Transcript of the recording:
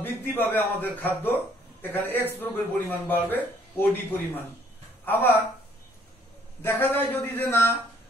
বৃদ্ধি পাবে আমাদের খাদ্য, এখানে এক্স দ্রব্যের পরিমাণ বাড়বে ওডি পরিমাণ। আবার দেখা যায় যদি যে না,